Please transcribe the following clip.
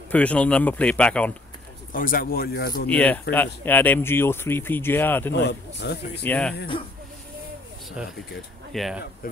Personal number plate back on. Oh, is that what you had on? Yeah, I had MG03 PJR, didn't I? Perfect. Yeah. So, that'd be good. Yeah.